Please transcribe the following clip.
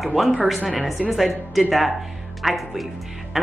To one person, and as soon as I did that, I could leave. And